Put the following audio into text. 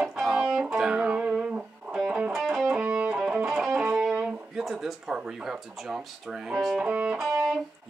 Up, down. You get to this part where you have to jump strings.